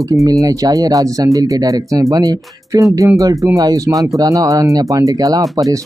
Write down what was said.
कि मिलना चाहिए। राज संडिल के डायरेक्शन में बनी film dream girl 2 में आयुष्मान खुराना और अनन्या पांडे के अलावा परेश